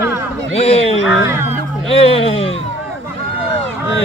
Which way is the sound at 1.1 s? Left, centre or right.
Centre.